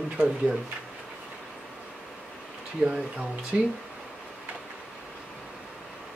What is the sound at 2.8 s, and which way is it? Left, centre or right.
Speech, centre.